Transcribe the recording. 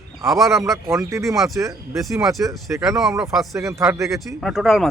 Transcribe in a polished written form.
আবার আমরা কোয়ান্টিটি মাছে, বেশি মাছে, সেখানেও আমরা first, second, third রেখেছি। মানে টোটাল।